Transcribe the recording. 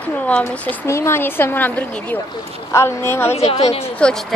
Prekinulo mi se snimanje i sad moram drugi dio. Ali nema veze, to ćete.